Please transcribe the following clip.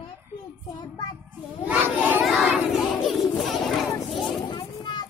पीछे बच्चे, लगे दौड़ने पीछे बच्चे।